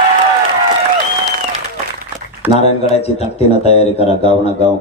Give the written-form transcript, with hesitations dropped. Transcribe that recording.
नारायणगडाची ताकदीनं तयारी करा, गाव ना गाव.